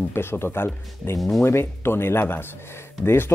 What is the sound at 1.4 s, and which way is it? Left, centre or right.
Speech, left.